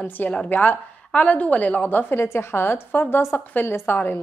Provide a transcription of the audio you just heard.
أمس الأربعاء على دول الأعضاء في الاتحاد فرض سقف لسعر.